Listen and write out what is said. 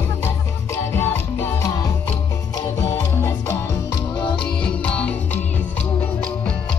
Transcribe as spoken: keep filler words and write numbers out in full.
(no speech)